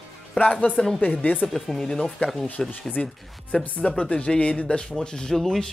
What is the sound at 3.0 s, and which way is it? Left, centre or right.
Speech, left.